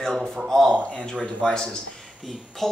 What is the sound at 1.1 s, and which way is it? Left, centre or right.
Speech, left.